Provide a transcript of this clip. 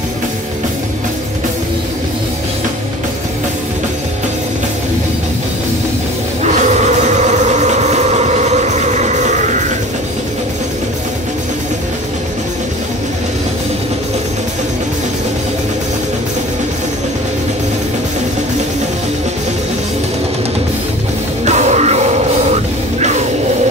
(no speech)